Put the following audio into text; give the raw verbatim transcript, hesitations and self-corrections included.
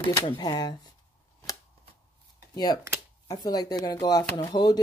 Different path. Yep. I feel like they're gonna go off on a whole